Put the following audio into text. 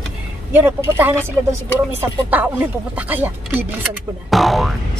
Yun, nagpupuntahan na sila doon. Siguro may 10 tao na pupunta kaya. Bibilisan ko na.